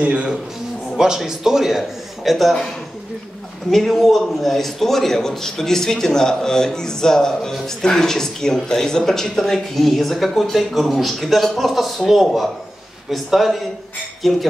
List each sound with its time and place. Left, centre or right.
0.0 s a man's voice: right
0.9 s a man's voice: centre
3.7 s a man's voice: centre